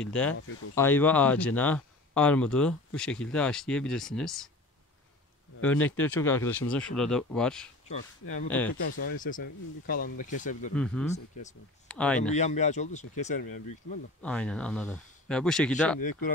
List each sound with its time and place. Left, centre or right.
0.0 s speech: centre
5.6 s speech: centre
7.9 s speech: left
8.5 s speech: centre
8.7 s speech: left
10.7 s speech: centre
12.2 s speech: centre
14.2 s speech: centre
16.0 s speech: left